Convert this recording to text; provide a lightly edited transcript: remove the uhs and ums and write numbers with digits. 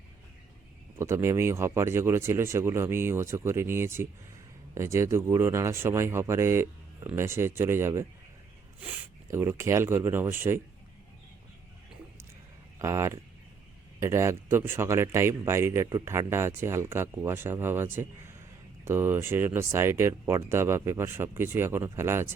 প্রথমে আমি হপার যেগুলো ছিল সেগুলো আমি উঁচু করে নিয়েছি, যেহেতু গুঁড়ো নাড়ার সময় হপারে মেশে চলে যাবে, এগুলো খেয়াল করবেন অবশ্যই। আর এটা একদম সকালের টাইম, বাইরেটা একটু ঠান্ডা আছে, হালকা কুয়াশা ভাব আছে, তো সেজন্য সাইডের পর্দা বা পেপার সব কিছুই এখনও ফেলা আছে।